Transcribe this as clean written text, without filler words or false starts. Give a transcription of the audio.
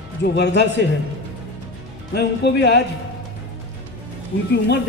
जो वर्धा से है, मैं उनको भी आज उनकी उम्र।